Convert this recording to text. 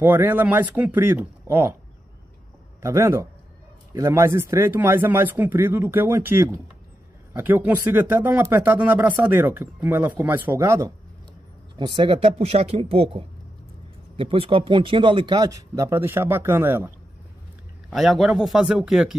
Porém, ela é mais comprido, ó. Tá vendo, ó? Ele é mais estreito, mas é mais comprido do que o antigo. Aqui eu consigo até dar uma apertada na braçadeira, ó, que como ela ficou mais folgada, ó. Consegue até puxar aqui um pouco, ó. Depois com a pontinha do alicate, dá pra deixar bacana ela. Aí agora eu vou fazer o que aqui?